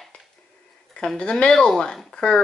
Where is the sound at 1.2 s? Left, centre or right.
Centre.